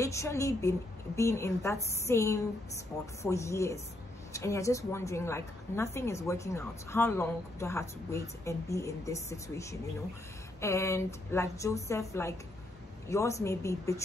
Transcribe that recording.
Literally been in that same spot for years, and you're just wondering, like, nothing is working out. How long do I have to wait and be in this situation, you know? And like Joseph, like, yours may be.